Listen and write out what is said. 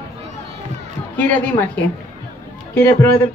Κύριε Δήμαρχε, κύριε Πρόεδρε.